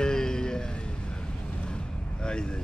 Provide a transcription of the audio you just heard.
Ay.